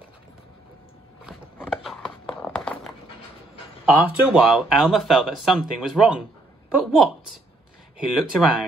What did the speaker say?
After a while, Elmer felt that something was wrong. But what? He looked around.